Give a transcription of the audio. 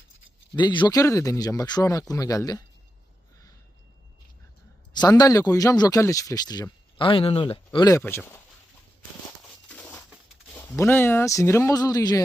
Joker'i de deneyeceğim. Bak şu an aklıma geldi. Sandalye koyacağım, Joker'le çiftleştireceğim. Aynen öyle. Öyle yapacağım. Bu ne ya? Sinirim bozuldu iyice ya.